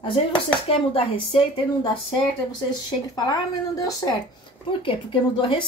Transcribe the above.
Às vezes vocês querem mudar a receita e não dá certo, aí vocês chegam e falam, ah, mas não deu certo. Por quê? Porque mudou a receita.